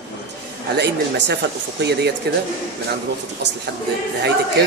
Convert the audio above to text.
هلاقي ان المسافة الأفقية ديت كده من عند نقطة الأصل لحد نهاية ال curve.